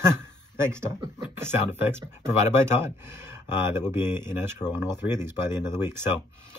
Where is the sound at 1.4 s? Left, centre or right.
Centre.